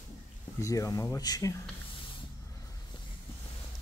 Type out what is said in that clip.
Є омивачі.